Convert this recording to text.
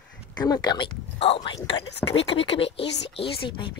Come on, come here. Oh my goodness. Come here, come here, come here. Easy, easy, baby.